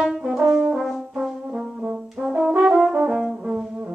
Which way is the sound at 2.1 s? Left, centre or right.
Centre.